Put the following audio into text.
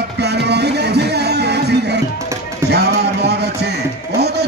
पहलवान। शाबाश, बहुत अच्छे, बहुत।